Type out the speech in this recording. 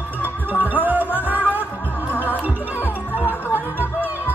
เธอมานี่ก่อน พี่ระวังตัวด้วยนะพี่